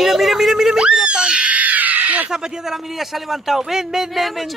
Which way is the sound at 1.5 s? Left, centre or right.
Right.